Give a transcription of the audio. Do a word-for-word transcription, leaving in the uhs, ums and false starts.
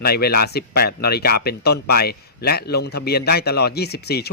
ในเวลา สิบแปด นาฬิกาเป็นต้นไป และลงทะเบียนได้ตลอด ยี่สิบสี่